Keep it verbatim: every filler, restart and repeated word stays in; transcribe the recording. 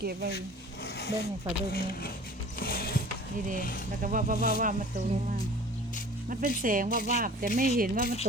ก็บไว้อยู่ เบิ่งให้เขาเบิ่งเนี่ย นี่เด้แล้วก็ว่าว่าว่าว่ามาตกลงมา มันเป็นแสงวาบวาบแต่ไม่เห็นว่ามันตก